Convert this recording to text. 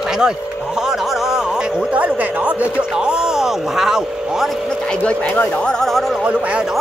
Bạn ơi, đó đó đó, ủi tới luôn kìa, đó ghê chưa, đó, wow, đó nó chạy ghê các bạn ơi, đó đó đó, nó lôi luôn bạn ơi, đó.